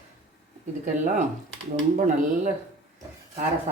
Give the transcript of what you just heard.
இதுக்கெல்லாம் ரொம்ப நல்ல கார.